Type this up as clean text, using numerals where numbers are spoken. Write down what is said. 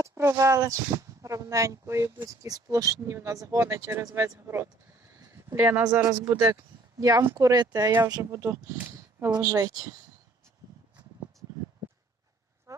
Провели ровненько і близькі сплошні в нас гони через весь город. Лена зараз буде ямку рити, а я вже буду ложити.